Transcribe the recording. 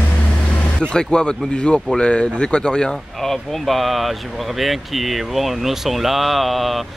Ce serait quoi votre mot du jour pour les Équatoriens? Ah, bon, bah, je vois bien que bon, nous sommes là.